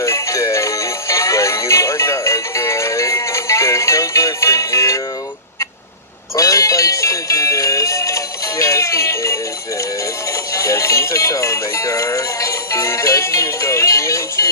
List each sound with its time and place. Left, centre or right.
0.0 s music: left
6.3 s music: left
10.5 s music: left